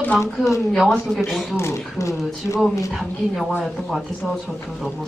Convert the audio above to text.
만큼 영화 속에 모두 그 즐거움이 담긴 영화였던 것 같아서 저도 너무.